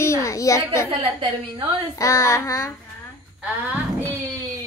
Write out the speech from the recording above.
Y hasta que se la terminó de cerrar. Ajá. Ah, y.